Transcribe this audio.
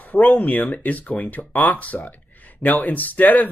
Chromium is going to oxide. Now, instead of